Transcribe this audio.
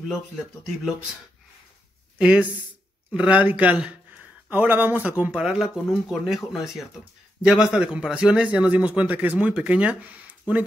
Leptotyphlops es radical. Ahora vamos a compararla con un conejo. No es cierto. Ya basta de comparaciones, ya nos dimos cuenta que es muy pequeña.